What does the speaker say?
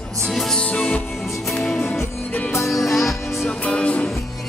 His souls, aided by lies.